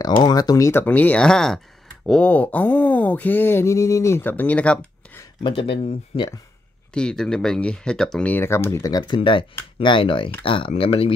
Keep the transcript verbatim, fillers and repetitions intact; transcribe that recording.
อ๋อตรงนี้จับตรงนี้อ่าโอ้อ๋อโอเค นี่นี่นี่นี่จับตรงนี้นะครับ มันจะเป็นเนี่ย ที่จะเป็นอย่างนี้ให้จับตรงนี้นะครับ มันถึงจะงัดขึ้นได้ง่ายหน่อย อ่าไม่งั้นมันไม่มี